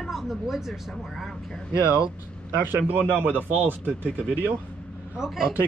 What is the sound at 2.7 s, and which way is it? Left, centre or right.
Speech, right.